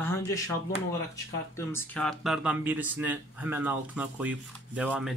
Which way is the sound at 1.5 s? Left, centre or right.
Centre.